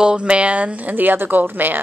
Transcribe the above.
Gold man and the other gold man.